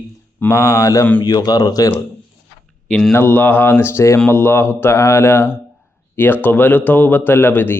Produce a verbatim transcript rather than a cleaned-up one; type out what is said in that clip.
മാ ലം യുഗർഗിർ. ഇന്നല്ലാഹ നിശ്ചയം അല്ലാഹു തആല യഖ്ബലു തൗബത്തൽ അബ്ദി.